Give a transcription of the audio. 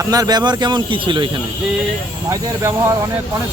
আপনার ব্যবহার কেমন কি ছিল এখানে? যে ভাইদের ব্যবহার অনেক অনেক।